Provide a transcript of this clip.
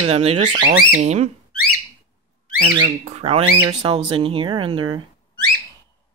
Them, they just all came and they're crowding themselves in here and they're